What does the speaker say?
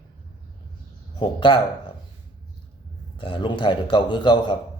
69 ครับ ก็ลงท้ายด้วย 9 คือเก่าครับ